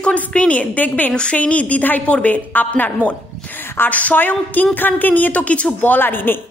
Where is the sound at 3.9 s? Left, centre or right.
Left.